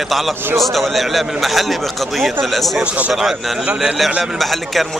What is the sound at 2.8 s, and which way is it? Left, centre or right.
Speech, right.